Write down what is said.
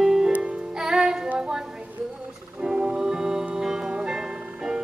And you're wondering who to call.